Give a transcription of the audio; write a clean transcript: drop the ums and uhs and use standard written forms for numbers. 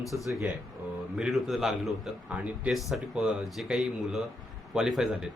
जे हे आहे, मेरिट होतं, लागलेलं होतं आणि टेस्टसाठी जे काही मुलं क्वालिफाय झाले.